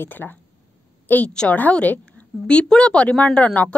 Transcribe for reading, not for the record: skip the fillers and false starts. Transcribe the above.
ଏହି ଚଢ଼ାଉରେ ବିପୁଳ ପରିମାଣର ନକଲି।